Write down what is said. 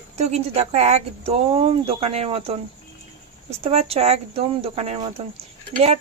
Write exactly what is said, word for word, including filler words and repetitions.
তো কিন্তু দেখো একদম দোকানের মতন, বুঝতে পারছো? একদম দোকানের মতন। লেয়ার।